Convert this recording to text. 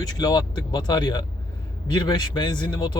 3 kW'lık batarya, 1.5 benzinli motor.